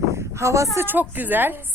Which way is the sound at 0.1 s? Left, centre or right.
Right.